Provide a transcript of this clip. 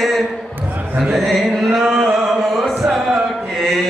न हो सके।